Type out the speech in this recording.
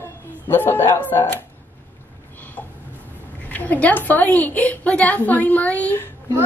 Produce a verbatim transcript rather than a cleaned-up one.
Lift up the outside. That's funny. But that's funny, mommy.